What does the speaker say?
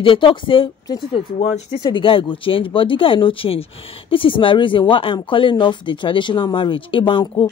They talk say 2021, she say the guy go change, but the guy no change. This is my reason why I am calling off the traditional marriage. Igba Nkwu.